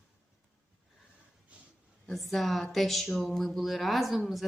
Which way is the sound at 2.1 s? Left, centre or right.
Centre.